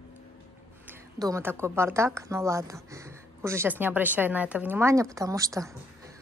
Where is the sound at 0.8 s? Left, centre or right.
Centre.